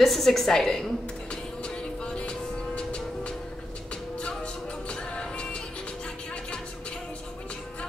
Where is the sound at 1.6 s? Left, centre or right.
Centre.